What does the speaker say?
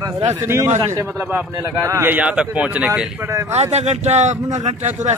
रास्ते में 3 घंटे मतलब आपने लगा दिए यहाँ तक पहुँचने के लिए। आधा घंटा, पौना घंटा तो।